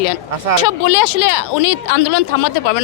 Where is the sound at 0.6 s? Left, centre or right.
Left.